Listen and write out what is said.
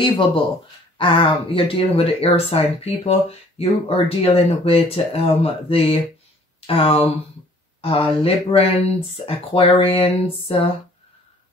Unbelievable. You're dealing with the air sign people. You are dealing with the Librans, Aquarians,